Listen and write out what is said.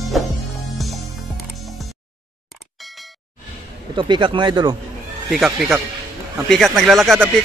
Ito peacock mga idol oh. Peacock, peacock. Ang peacock naglalakad, ang peacock.